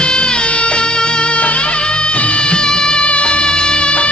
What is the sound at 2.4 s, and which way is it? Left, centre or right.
Music, left.